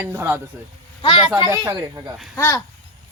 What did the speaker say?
ধরা দিছে। হ্যাঁ, ব্যবসা করে কাকা। হ্যাঁ।